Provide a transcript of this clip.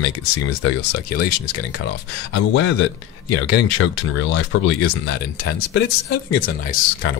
Make it seem as though your circulation is getting cut off. I'm aware that, you know, getting choked in real life probably isn't that intense, but I think it's a nice kind of